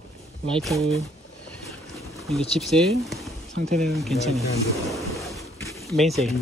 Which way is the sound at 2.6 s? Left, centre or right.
Centre.